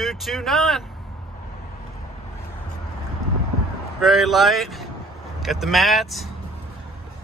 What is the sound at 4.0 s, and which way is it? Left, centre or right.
Speech, centre.